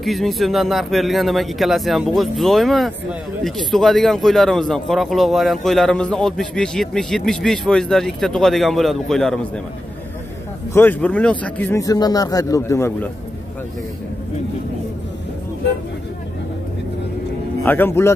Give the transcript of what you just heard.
200 ming so'mdan narx berilgan, demak ikkalasi ham bo'g'iz. Tuzoymi? Ikkisi tug'adigan qo'ylarimizdan, qoraquloq variant qo'ylarimizni 65, 70, 75% даже ikkita tug'adigan bo'ladi bu qo'ylarimiz demak. Xo'sh, 1 million 800 ming so'mdan narx aytilibdi demak bular. Akam bular.